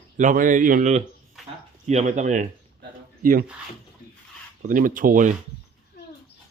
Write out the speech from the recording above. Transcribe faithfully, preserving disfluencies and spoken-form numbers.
เราไม่ได้เอียงเลย เอียงไม่ต้องเลย เอียง เพราะตอนนี้มันโชว์เลย